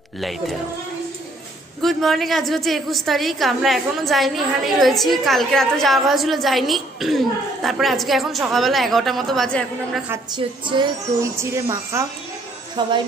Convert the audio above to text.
Later. Good morning, আজকে হচ্ছে 21 তারিখ, আমরা এখনও যাইনি, এখানেই রয়েছি। কালকে রাতে যাওয়ার কথা ছিল, যাইনি। তারপরে আজকে এখন সকালবেলা 11টার মতো বাজে, এখন আমরা খাচ্ছি হচ্ছে দই চিড়ে মাখা সবাই।